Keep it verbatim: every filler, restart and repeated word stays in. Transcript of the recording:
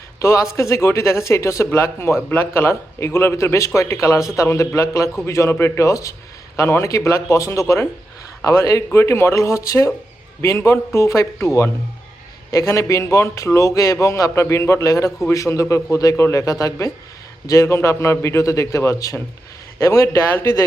তো আজকে যে ঘড়িটি দেখাচ্ছি, এটা হচ্ছে black black colour. এগুলোর ভিতরে বেশ কয়েকটি কালার আছে, তার মধ্যে ব্ল্যাক কালার খুবই জনপ্রিয় একটি ওয়াচ, কারণ অনেকেই ব্ল্যাক পছন্দ করেন। আবার এই ঘড়িটির মডেল হচ্ছে বিনবন্ড two five two one. এখানে বিনবন্ড লোগো এবং আপনার বিনবন্ড লেখাটা খুবই সুন্দর করে খোদাই করে লেখা থাকবে, যেরকমটা আপনার ভিডিওতে দেখতে পাচ্ছেন। এবং এর ডায়ালটি।